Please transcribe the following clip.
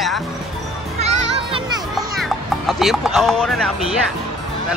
เอาคันไหนดีอ่ะ เอาสีชมพูเอานั่นน่ะเอาหมีอ่ะ